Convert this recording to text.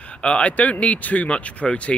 I don't need too much protein.